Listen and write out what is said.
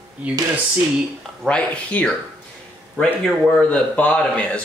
You're gonna see right here where the bottom is.